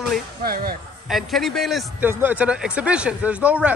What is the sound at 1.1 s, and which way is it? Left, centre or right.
A man's voice, centre.